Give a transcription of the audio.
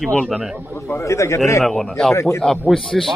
Βόλτα, ναι. Δεν είναι αγώνας. Από εσείς.